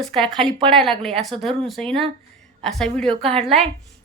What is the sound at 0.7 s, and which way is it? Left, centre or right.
Speech, centre.